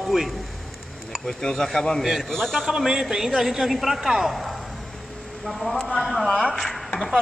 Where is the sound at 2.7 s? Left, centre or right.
Centre.